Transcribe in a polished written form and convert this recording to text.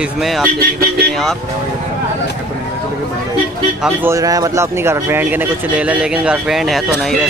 इसमें आप देख ही सकते हैं आप। हम सोच रहे हैं मतलब अपनी गर्लफ्रेंड के लिए कुछ ले लें, लेकिन गर्लफ्रेंड है तो नहीं।